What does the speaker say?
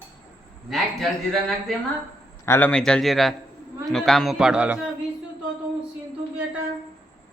નાખ જલજીરા નાખ દે એમાં. હાલો, મેં જલજીરા નું કામ ઉપાડો, હાલો. વીસું તો હું સિંધુ બેટા.